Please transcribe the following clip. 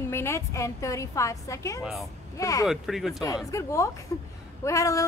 Minutes and 35 seconds. Wow. Yeah. Pretty good time. It was a good walk. We had a little